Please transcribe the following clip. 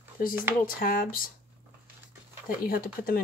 There's these little tabs that you have to put them in.